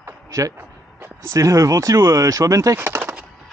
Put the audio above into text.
C'est le ventilo Schwabentech.